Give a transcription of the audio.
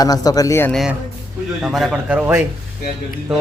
નાસ્તો કરી લઈએ અને તમારે પણ કરવો હોય તો.